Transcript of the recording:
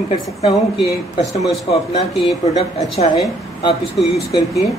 कर सकता हूँ कि कस्टमर्स को अपना कि ये प्रोडक्ट अच्छा है, आप इसको यूज़ करके।